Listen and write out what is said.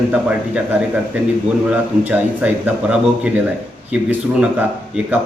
जनता पार्टीच्या कार्यकर्त्यांनी दोन वेळा तुमच्या आईचा एकदा पराभव केलेला आहे, हे विसरू नका. एका.